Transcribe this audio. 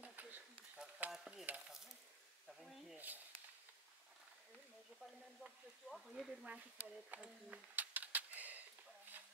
T'as un pied là, t'as vu? T'avais une pierre. Oui, mais j'ai pas les mêmes jambes que toi. On voyait de loin qu'il fallait être un peu.